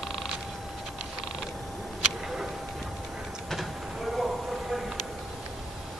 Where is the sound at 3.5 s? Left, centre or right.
Centre.